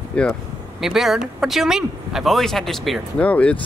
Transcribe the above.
Yeah. Me beard? What do you mean? I've always had this beard. No, it's